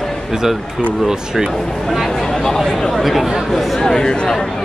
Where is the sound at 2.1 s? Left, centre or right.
Centre.